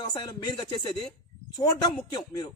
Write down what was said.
వ్యవసాయంలో మెయిన్గా చేసేది చూడడం ముఖ్యం. మీరు.